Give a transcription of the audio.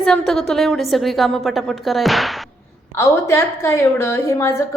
जमतं ग तुला एवढी सगळी कामं पटापट करायला? अहो, त्यात काय एवढं, हे माझं.